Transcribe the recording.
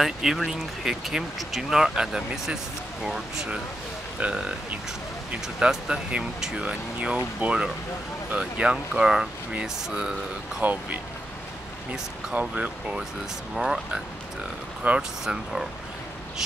One evening he came to dinner and Mrs. Scrooge introduced him to a new boarder, a young girl, Miss Covey. Miss Covey was small and quite simple.